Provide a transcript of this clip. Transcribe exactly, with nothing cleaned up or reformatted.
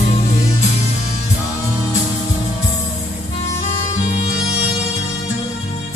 Vùng cao.